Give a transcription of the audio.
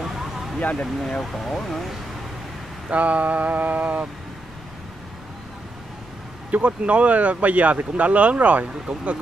Gia đình nghèo khổ nữa. Chú có nói bây giờ thì cũng đã lớn rồi, cũng.